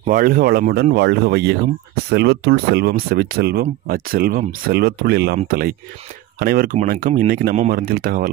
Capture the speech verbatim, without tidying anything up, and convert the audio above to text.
வாழ்க வளமுடன், வாழ்க வையகம். செல்வத்துள் செல்வம் செவிச்செல்வம், அச்செல்வம் செல்வத்துள் எல்லாம் தலை. அனைவருக்கும் வணக்கம். இன்றைக்கி நம்ம மருந்தியல் தகவல்.